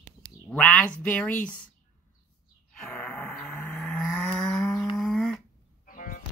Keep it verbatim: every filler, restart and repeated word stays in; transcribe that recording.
Raspberries?